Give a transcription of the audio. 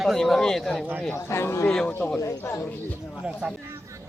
ตัวนี้บ่มี ตัวนี้บ่มี มีอยู่ตัวคน